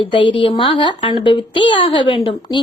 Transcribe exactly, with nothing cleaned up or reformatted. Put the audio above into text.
தைரியமாக அனுபவித்தே ஆக வேண்டும்.